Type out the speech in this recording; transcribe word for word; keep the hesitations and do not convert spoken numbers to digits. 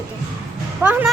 Погнали!